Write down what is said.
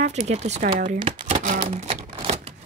I have to get this guy out here.